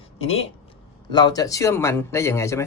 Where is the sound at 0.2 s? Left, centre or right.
Centre.